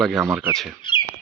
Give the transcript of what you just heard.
লাগে আমার কাছে।